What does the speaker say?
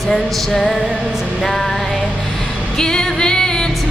Intentions and I give in to.